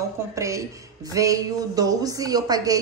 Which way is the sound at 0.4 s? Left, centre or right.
Centre.